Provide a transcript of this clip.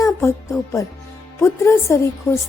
ભક્તો પર પુત્ર સરીખો.